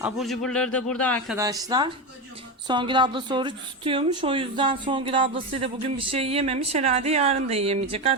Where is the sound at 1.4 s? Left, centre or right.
Centre.